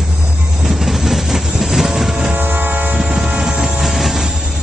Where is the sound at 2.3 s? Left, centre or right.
Right.